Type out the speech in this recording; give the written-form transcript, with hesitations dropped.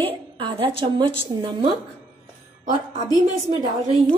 आधा चम्मच नमक, और अभी मैं इसमें डाल रही हूँ।